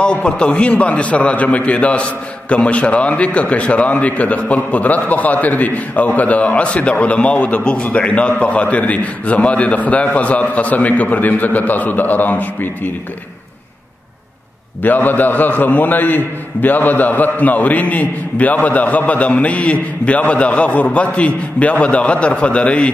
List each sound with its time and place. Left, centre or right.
0.0 s a man's voice: centre
14.8 s a man's voice: left